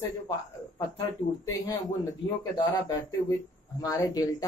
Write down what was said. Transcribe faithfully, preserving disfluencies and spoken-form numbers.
से जो पत्थर टूटते हैं वो नदियों के द्वारा बहते हुए हमारे डेल्टा।